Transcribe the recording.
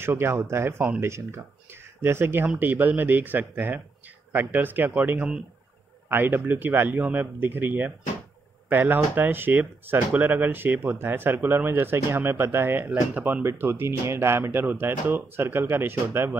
क्या होता है फाउंडेशन का। जैसे कि हम टेबल में देख सकते हैं, फैक्टर्स के अकॉर्डिंग हम IW की वैल्यू हमें दिख रही है। पहला होता है शेप, सर्कुलर अगर शेप होता है, सर्कुलर में जैसा कि हमें पता है length upon width होती नहीं है, डायमीटर होता है, तो सर्कल का रेशो होता है।